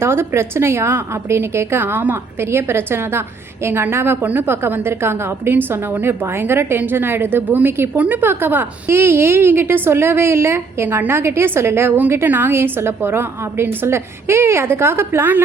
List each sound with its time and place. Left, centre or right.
0.0 s a woman's voice: right